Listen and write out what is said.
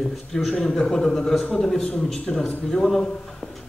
С превышением доходов над расходами в сумме 14 миллионов.